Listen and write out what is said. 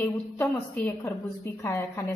हे उत्तम असते हे खरबूज बी खाण्यासाठी.